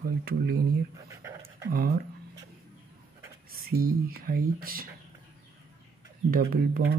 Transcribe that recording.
To linear R CH double bond.